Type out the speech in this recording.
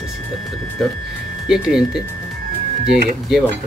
Necesita traductor y el cliente lleva un